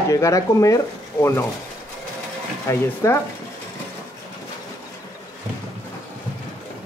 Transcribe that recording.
Llegar a comer o no. Ahí está.